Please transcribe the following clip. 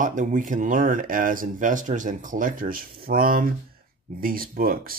That we can learn as investors and collectors from these books.